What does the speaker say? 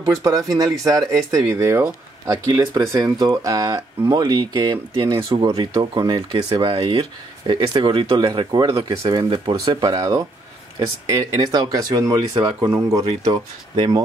Pues para finalizar este video, aquí les presento a Molly, que tiene su gorrito con el que se va a ir. Este gorrito les recuerdo que se vende por separado. En esta ocasión Molly se va con un gorrito de